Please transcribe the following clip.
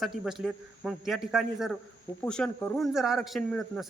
बसलेत. मग त्या ठिकाणी जर उपोषण करून जर आरक्षण मिळत नसेल.